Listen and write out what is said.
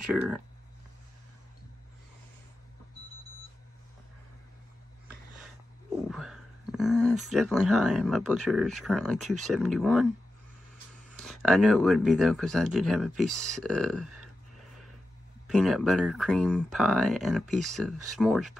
Sugar. Ooh, that's definitely high. My blood sugar is currently 271. I knew it would be though, because I did have a piece of peanut butter cream pie and a piece of s'mores.